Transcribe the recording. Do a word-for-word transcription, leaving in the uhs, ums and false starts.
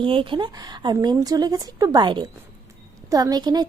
এখানে, আর মেম চলে গেছে একটু বাইরে। তো আমি এখানে।